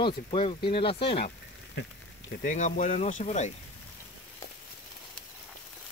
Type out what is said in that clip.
Después viene la cena. Que tengan buena noche por ahí.